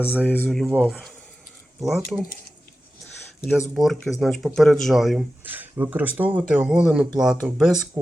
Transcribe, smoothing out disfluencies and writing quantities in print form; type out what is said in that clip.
Заізолював плату для зборки, значить, попереджаю, використовувати оголену плату без